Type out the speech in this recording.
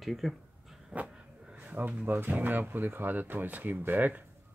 ठीक है। अब बाकी मैं आपको दिखा देता हूँ इसकी बैक।